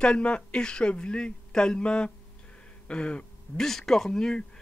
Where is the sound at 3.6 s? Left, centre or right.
Centre.